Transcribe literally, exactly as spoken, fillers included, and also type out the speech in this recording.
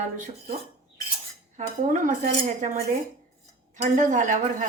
घालू शकतो. हा पूर्ण मसाला ह्याच्यामध्ये थंड झाल्यावर घाल.